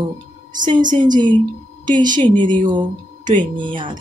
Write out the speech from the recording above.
စင်းစင်းကြီးတည်ရှိနေသည်ကို တွေ့မြင်ရသ